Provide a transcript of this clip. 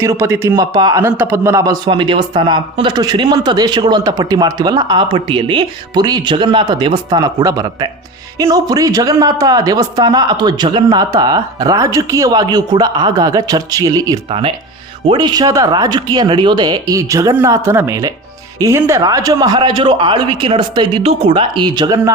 ತಿರುಪತಿ ತಿಮ್ಮಪ್ಪ, ಅನಂತ ಪದ್ಮನಾಭ ಸ್ವಾಮಿ ದೇವಸ್ಥಾನ, ಒಂದಷ್ಟು ಶ್ರೀಮಂತ ದೇಶಗಳು ಅಂತ ಪಟ್ಟಿ ಮಾಡ್ತೀವಲ್ಲ, ಆ ಪಟ್ಟಿಯಲ್ಲಿ ಪುರಿ ಜಗನ್ನಾಥ ದೇವಸ್ಥಾನ ಕೂಡ ಬರುತ್ತೆ. ಇನ್ನು ಪುರಿ ಜಗನ್ನಾಥ ದೇವಸ್ಥಾನ ಅಥವಾ ಜಗನ್ನಾಥ ರಾಜಕೀಯವಾಗಿಯೂ ಕೂಡ ಆಗಾಗ ಚರ್ಚೆಯಲ್ಲಿ ಇರ್ತಾನೆ. ಒಡಿಶಾದ ರಾಜಕೀಯ ನಡೆಯೋದೇ ಈ ಜಗನ್ನಾಥನ ಮೇಲೆ. ಈ ಹಿಂದೆ ರಾಜ ಮಹಾರಾಜರು ಆಳ್ವಿಕೆ ನಡೆಸ್ತಾ ಇದ್ದಿದ್ದು ಕೂಡ ಈ ಜಗನ್ನಾಥ.